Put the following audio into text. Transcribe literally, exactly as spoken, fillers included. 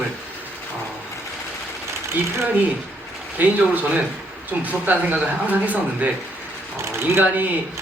어, 이 표현이 개인적으로 저는 좀 무섭다는 생각을 항상 했었는데 어, 인간이.